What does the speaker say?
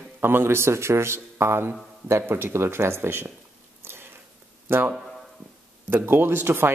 among researchers on that particular translation. Now, the goal is to find